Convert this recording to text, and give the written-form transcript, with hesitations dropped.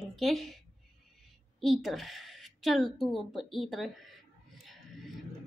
के इधर चल तू अब इधर।